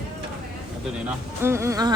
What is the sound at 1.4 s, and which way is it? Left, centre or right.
Speech, centre.